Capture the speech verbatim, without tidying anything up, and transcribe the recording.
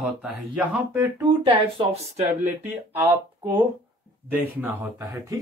होता है। यहाँ पे two types of stability आपको देखना होता है, ठीक।